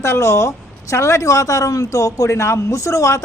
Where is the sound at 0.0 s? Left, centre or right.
Left.